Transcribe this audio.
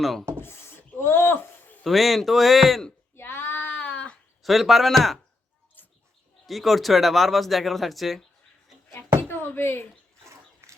ও। তুহিন, তুহিন। ইয়া। সোহেল পারবে না। কি করছো এটা? বারবার শুধু একরকম থাকছে। একই তো হবে।